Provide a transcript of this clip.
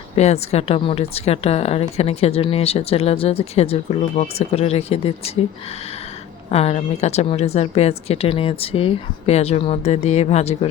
পেঁয়াজ কাটা, মরিচ কাটা, আর এখানে খেজুর নিয়ে এসেছে লাজত, খেজুরগুলো বক্সে করে রেখে দিচ্ছি। আর আমি কাঁচামরিচ আর পেঁয়াজ কেটে নিয়েছি, পেঁয়াজের মধ্যে দিয়ে ভাজি করে।